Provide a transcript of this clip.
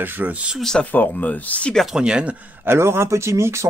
Sous sa forme cybertronienne. Alors un petit mix.